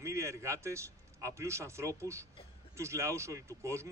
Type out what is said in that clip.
Εργάτες, απλούς ανθρώπους, τους λαούς όλου του κόσμου.